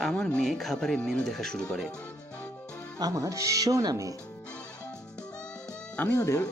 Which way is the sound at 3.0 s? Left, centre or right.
Right.